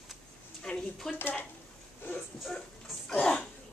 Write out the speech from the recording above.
And you put that.